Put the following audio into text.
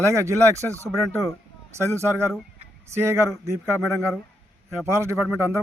అలాగే జిల్లా excise superintendent Saidul sir గారు, సిఐ గారు దీపికా మేడం గారు, ఫారెస్ట్ డిపార్ట్మెంట్ అందరూ.